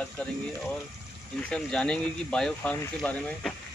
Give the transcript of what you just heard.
करेंगे और इनसे हम जानेंगे कि बायोफार्म के बारे में।